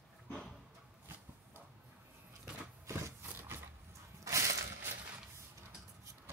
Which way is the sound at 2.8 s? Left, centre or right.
Right.